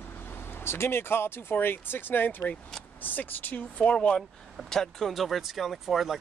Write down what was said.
So give me a call, 248-693-6241. I'm Ted Coons over at Skalnek Ford. I'd like